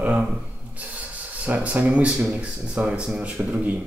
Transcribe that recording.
Сами мысли у них становятся немножко другими.